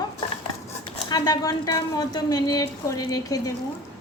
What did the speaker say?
আধা ঘন্টা মতো ম্যারিনেট করে রেখে দেব।